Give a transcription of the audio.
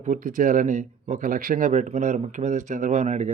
పూర్తి చేయాలని ఒక లక్ష్యంగా పెట్టుకున్నారు ముఖ్యమంత్రి చంద్రబాబు నాయుడు గారు.